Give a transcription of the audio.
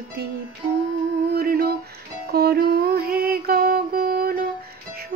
পূর্ণ করো হে গগন।